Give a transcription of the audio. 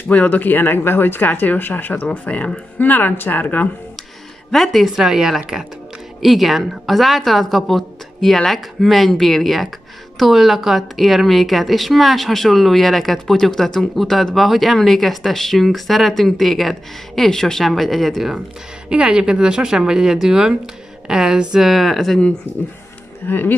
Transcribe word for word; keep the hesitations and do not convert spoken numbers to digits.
Bonyolodok ilyenekbe, hogy kártyajósásra adom a fejem. Narancsárga. Vedd észre a jeleket. Igen, az általad kapott jelek mennybéliek. Tollakat, érméket és más hasonló jeleket potyogtatunk utadba, hogy emlékeztessünk, szeretünk téged, és sosem vagy egyedül. Igen, egyébként ez a sosem vagy egyedül, ez, ez egy